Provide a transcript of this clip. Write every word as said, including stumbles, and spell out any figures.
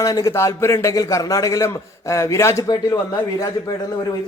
എനിക്ക് താല്പര്യം ഉണ്ടെങ്കിൽ കർണാടകയിലെ ആ, വിരാജ്പേട്ടയിൽ വന്നാൽ വിരാജ്പേട്ടയിൽ നിന്ന് ഒരു.